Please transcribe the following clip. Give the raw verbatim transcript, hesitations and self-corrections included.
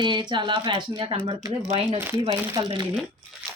చాలా ఫ్యాషన్గా కనబడుతుంది. వైన్ వచ్చి వైన్ కలర్ అండి ఇది.